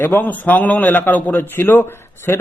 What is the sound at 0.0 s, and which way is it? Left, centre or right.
A man's voice, left.